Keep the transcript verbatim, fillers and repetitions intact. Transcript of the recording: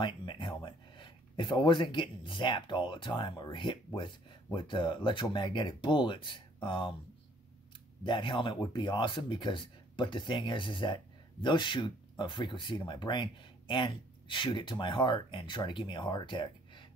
Enlightenment helmet. If I wasn't getting zapped all the time or hit with, with uh, electromagnetic bullets, um, that helmet would be awesome because, but the thing is, is that they'll shoot a frequency to my brain and shoot it to my heart and try to give me a heart attack.